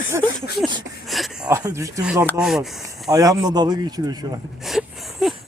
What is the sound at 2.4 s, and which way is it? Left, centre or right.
Speech, centre.